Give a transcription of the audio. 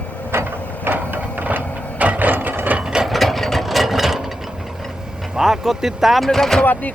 ฝากกดติดตามนะครับ สวัสดี